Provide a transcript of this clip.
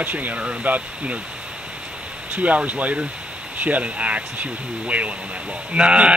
Watching her, and about, 2 hours later, she had an axe and she was wailing on that log. Nice.